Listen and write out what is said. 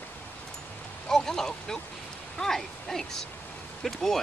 Oh, hello. Nope. Hi. Thanks. Good boy.